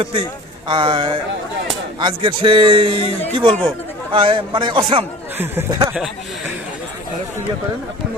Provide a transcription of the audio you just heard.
সত্যি আজকের সেই কি বলবো, মানে অসাম।